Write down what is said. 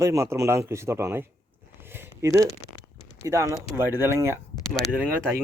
മാത്രമുണ്ടാകുന്ന കൃഷിത്തോട്ടമാണ് ഇത്. ഇതാണ് വഴുതനങ്ങ. വഴുതനങ്ങ തൈ.